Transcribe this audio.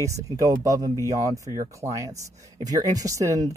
And go above and beyond for your clients. If you're interested in